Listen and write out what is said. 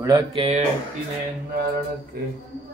ಬೆಳಕೆ ನರಣಕ್ಕೆ.